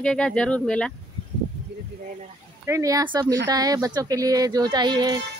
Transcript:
लगेगा जरूर मेला। फ्रेंड यहाँ सब मिलता है बच्चों के लिए जो चाहिए।